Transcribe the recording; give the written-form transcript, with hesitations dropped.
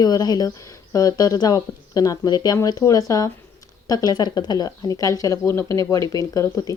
राहिलं तर जावा पटकन आतमध्ये. त्यामुळे थोडासा थकल्यासारखं झालं आणि कालच्याला पूर्णपणे बॉडी पेन करत होती.